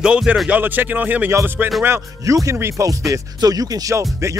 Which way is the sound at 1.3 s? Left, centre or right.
Right.